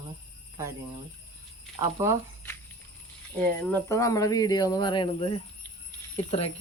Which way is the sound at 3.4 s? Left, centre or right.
Centre.